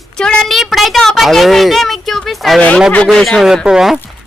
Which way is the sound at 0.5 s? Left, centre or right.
Centre.